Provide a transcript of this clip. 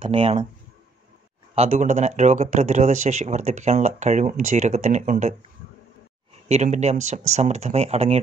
തന്നെയാണ്. അതുകൊണ്ട് തന്നെ രോഗപ്രതിരോധ ശേഷി വർദ്ധിപ്പിക്കാനുള്ള കഴിവും ജീരകത്തിന് ഉണ്ട്. ഇരുമ്പിൻ്റെ അംശം സമൃദ്ധമായി അടങ്ങിയിട്ടുള്ള.